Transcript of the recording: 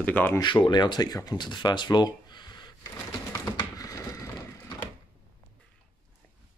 The garden shortly. I'll take you up onto the first floor.